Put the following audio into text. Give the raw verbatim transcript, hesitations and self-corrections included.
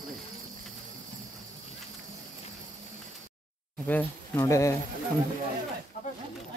ᱛᱚᱵᱮ ᱱᱚᱰᱮ।